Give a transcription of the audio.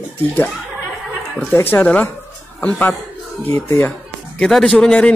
3. Berarti X-nya adalah 4 gitu ya. Kita disuruh nyari.